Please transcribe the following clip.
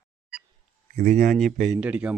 ഇത് ഞാൻ ഈ പെയിന്റ് അടിക്കാൻ.